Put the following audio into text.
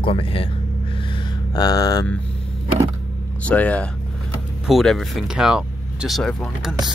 Grommet here. So yeah, pulled everything out just so everyone can